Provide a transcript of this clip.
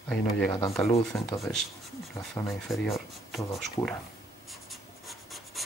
Ahí no llega tanta luz, entonces la zona inferior toda oscura.